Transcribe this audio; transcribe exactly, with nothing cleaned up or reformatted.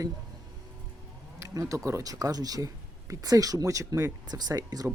Ну, то, коротше кажучи, під цей шумочок ми це все і зробимо.